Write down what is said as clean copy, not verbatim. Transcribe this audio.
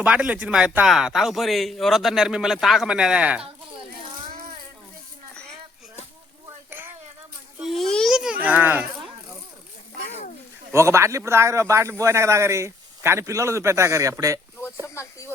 Bottle వచ్చింది మా ఎత్త, తాగుపోరి. ఎవరొద్దన్నారు మిమ్మల్ని తాకమనేదే? ఒక బాటిల్ ఇప్పుడు తాగరు, ఒక బాటిల్ పోయినాక తాగరి. కానీ పిల్లలు చూపెట్టాకరి అప్పుడే.